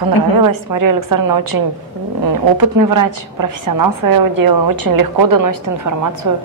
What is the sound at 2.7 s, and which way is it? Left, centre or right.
A woman's voice, right.